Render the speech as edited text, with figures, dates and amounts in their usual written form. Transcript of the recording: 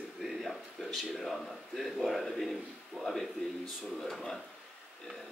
Yaptıkları şeyleri anlattı. Bu arada benim bu ABET'le ilgili sorularıma